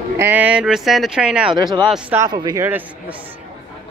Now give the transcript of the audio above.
And we're sending the train out. There's a lot of stuff over here. Let's.